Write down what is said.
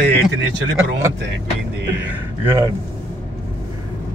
E tenercele pronte, quindi. Grande.